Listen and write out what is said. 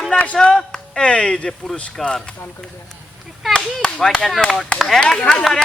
আসো, এই যে পুরস্কার। কয়টা নোট? 1000।